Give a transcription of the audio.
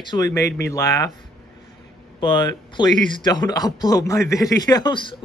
Actually made me laugh, but please don't upload my videos.